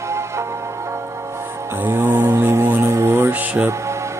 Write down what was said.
I only wanna worship.